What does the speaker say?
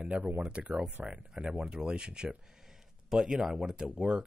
I never wanted the girlfriend. I never wanted the relationship. But, you know, I wanted to work.